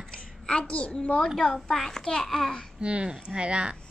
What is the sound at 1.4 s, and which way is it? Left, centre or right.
A child's voice, centre.